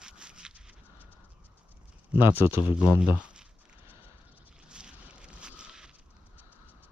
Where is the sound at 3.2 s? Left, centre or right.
Right.